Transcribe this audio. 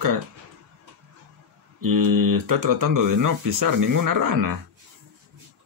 Y está tratando de no pisar ninguna rana.